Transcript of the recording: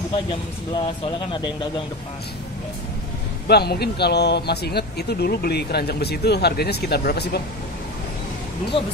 Buka jam 11, soalnya kan ada yang dagang depan. Bang, mungkin kalau masih inget itu dulu beli keranjang besi itu harganya sekitar berapa sih, Bang? Dulu mah.